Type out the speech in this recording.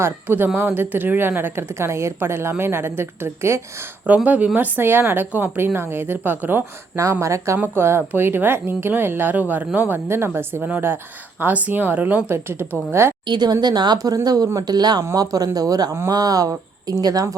அற்புதமாக வந்து திருவிழா நடக்கிறதுக்கான ஏற்பாடு எல்லாமே நடந்துக்கிட்டு இருக்கு. ரொம்ப விமர்சையாக நடக்கும் அப்படின்னு நாங்கள் எதிர்பார்க்குறோம். நான் மறக்காமல் போயிடுவேன். நீங்களும் எல்லாரும் வரணும். வந்து நம்ம சிவனோட ஆசையும் அருளும் பெற்றுட்டு போங்க. இது வந்து நான் பிறந்த ஊர் மட்டும் இல்லை, அம்மா பிறந்த ஊர். அம்மா இங்கே தான்.